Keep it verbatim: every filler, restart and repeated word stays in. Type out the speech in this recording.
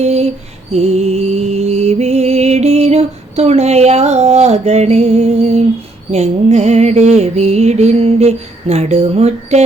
ഈ വീടിനു തുണയാകണേ. ഞങ്ങളുടെ വീടിന്റെ നടുമുറ്റ.